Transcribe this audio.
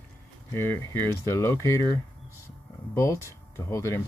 Here's the locator bolt to hold it in.